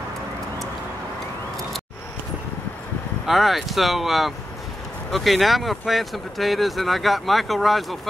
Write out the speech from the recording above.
All right, so okay, now I'm going to plant some potatoes, and I got mycorrhizal